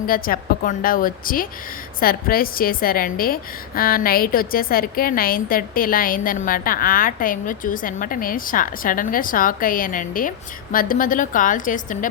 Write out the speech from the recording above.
చెప్పకుండా వచ్చి సర్ప్రైజ్ చేశారండి. నైట్ వచ్చేసరికి 9:30 ఇలా అయిందనమాట. ఆ టైంలో చూసి అనమాట నేను సడన్గా షాక్ అయ్యానండి. మధ్య మధ్యలో కాల్ చేస్తుండే.